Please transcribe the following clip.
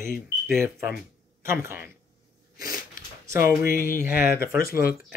He did from Comic-Con. So we had the first look